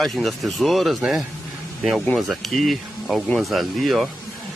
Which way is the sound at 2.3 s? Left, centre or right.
Centre.